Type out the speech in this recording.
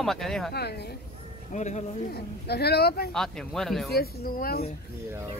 Te deja. Ah, te muerde, vos. Mira.